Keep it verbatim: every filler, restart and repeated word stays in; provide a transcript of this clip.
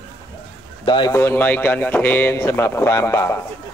ได้บนไม้กางเขนสำหรับความบาป